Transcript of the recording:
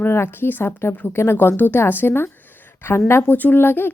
রাখি, সাপ টাপ ঢোকে না, গন্ধতে আসে না, ঠান্ডা প্রচুর লাগে।